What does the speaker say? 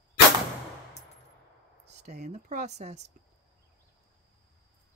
Stay in the process.